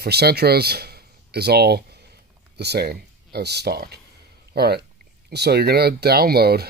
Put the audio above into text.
For Sentras, is all the same as stock. All right, so you're gonna download.